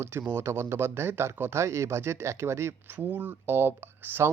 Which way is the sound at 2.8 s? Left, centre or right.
Right.